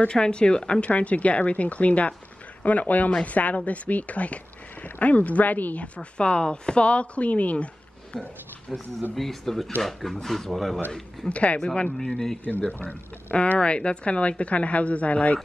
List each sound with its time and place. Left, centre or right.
0.1 s speech: left
0.7 s speech: left
2.6 s speech: left
4.8 s speech: left
6.1 s speech: left
7.5 s a sound: left
9.1 s speech: centre
11.2 s speech: left
12.0 s speech: centre
12.4 s speech: left
13.6 s speech: left